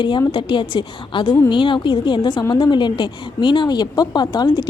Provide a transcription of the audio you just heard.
தெரியாமல் தட்டியாச்சு. அதுவும் மீனாவுக்கும் இதுக்கும் எந்த சம்மந்தமும் இல்லைன்ட்டேன். மீனாவை எப்போ பார்த்தாலும் திட்டி.